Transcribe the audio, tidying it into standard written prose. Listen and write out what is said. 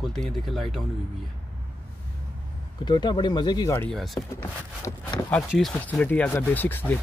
खोलते हैं, देखिए लाइट ऑन हुई हुई है। टोयोटा बड़े मज़े की गाड़ी है वैसे, हर चीज़ facility as a basics देती।